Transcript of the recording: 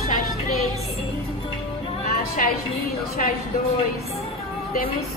Charge 3, a Charge Mini, Charge 2. Temos